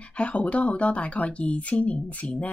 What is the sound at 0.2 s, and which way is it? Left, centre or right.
Speech, left.